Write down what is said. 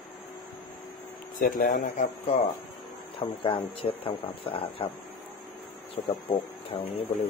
เสร็จแล้วนะครับก็ ทำการเช็ดทำความสะอาดครับ สกปรกแถวนี้บริ